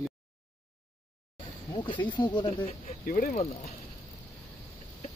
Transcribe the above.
നോക്ക്, സൈസ് നോക്കുമല്ലോ. ഇവിടെയും വന്നാ.